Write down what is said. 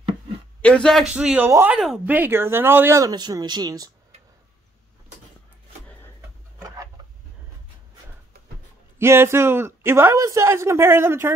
It was actually a lot bigger than all the other Mystery Machines. Yeah, so if I was to compare them in terms